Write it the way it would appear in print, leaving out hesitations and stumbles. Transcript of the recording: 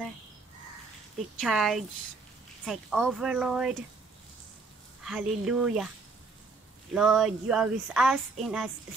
Take charge, take over, Lord. Hallelujah. Lord, you are with us, in us.